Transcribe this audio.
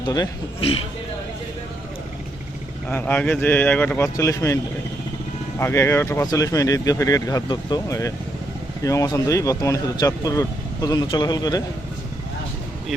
ধরে। আর আগে যে 11টা 45 মিনিট, আগে 11টা 45 মিনিট ঈদগাহ ফেরিঘাট ঘাট ধরতো ইমাম হাসান 2, বর্তমানে শুধু চাঁদপুর রুট পর্যন্ত চলাচল করে।